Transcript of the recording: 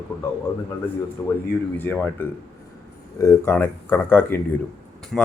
ഉണ്ടാവും. അത് നിങ്ങളുടെ ജീവിതത്തിൽ വലിയൊരു വിജയമായിട്ട് കണക്കാക്കേണ്ടി വരും.